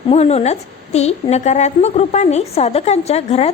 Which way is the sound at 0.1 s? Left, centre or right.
Left.